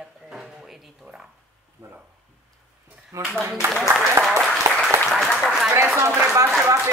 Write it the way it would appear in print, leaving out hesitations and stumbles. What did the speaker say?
Cu editura. Bravo. Mulțumim. Vreți să o întrebați ceva pe